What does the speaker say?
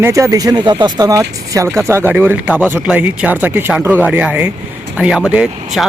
पुण्याच्या दिशेने जात असताना चालकाचा गाडीवरील ताबा सुटला. ही चारचाकी सँट्रो गाडी आहे आणि यामध्ये चार.